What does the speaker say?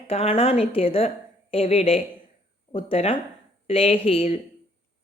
കാണാനെത്തിയത് എവിടെ? ഉത്തരം: ലേഹിയിൽ.